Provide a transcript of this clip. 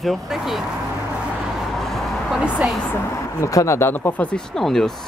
Aqui. Com licença. No Canadá não pode fazer isso não, Deus.